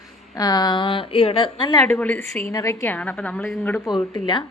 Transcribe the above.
ഇവിടെ നല്ല അടിപൊളി സീനറിയൊക്കെയാണ്. അപ്പോൾ നമ്മൾ ഇങ്ങോട്ട് പോയിട്ടില്ല.